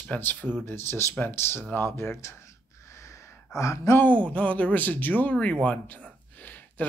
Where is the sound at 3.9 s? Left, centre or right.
Left.